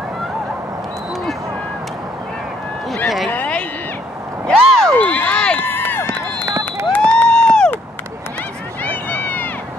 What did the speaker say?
Okay. Yeah! Nice! Woo!